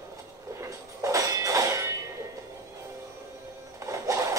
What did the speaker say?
(no speech)